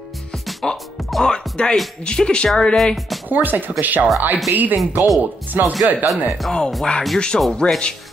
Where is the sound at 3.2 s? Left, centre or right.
Right.